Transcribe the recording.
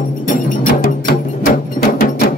(no speech)